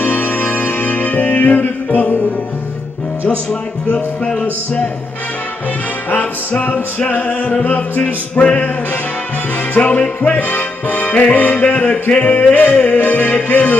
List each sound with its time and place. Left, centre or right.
0.0 s music: left
7.6 s music: left
9.8 s music: left
11.6 s music: left
13.0 s music: left